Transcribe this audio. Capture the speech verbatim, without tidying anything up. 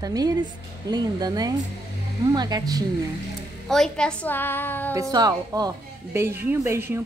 Tamires, linda, né? Uma gatinha. Oi, pessoal. Pessoal, ó, beijinho, beijinho.